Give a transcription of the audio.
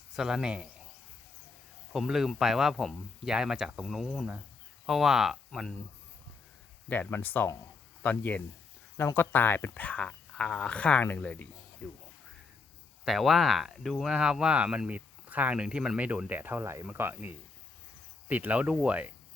สะระแหน่ ผมลืมไปว่าผมย้ายมาจากตรงนู้นนะ เพราะว่ามัน แดดมันส่องตอนเย็น แล้วมันก็ตายเป็นผาข้างหนึ่งเลยดิดู แต่ว่าดูนะครับว่ามันมีข้างหนึ่งที่มันไม่โดนแดดเท่าไหร่ มันก็นี่ ติดแล้วด้วย